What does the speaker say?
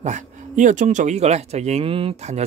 嗱，呢個中軸呢個咧就已經褪咗。